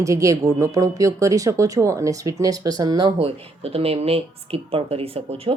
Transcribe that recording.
જગ્યાએ ગોળનો પણ ઉપયોગ કરી શકો છો અને સ્વીટનેસ પસંદ ન હોય તો તમે એમને સ્કીપ પણ કરી શકો છો.